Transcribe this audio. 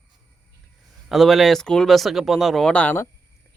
അതുപോലെ സ്കൂൾ ബസ്സൊക്കെ പോകുന്ന റോഡാണ്.